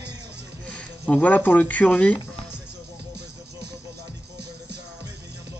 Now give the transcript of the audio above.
Donc voilà pour le Curvy.